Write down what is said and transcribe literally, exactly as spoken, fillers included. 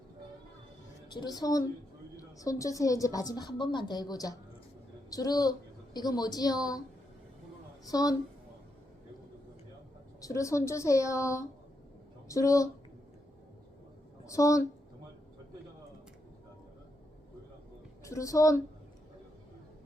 주루 손, 손 주세요. 이제 마지막 한 번만 더 해보자. 주루, 이거 뭐지요? 손. 주루 손 주세요. 주루, 손. 주루 손.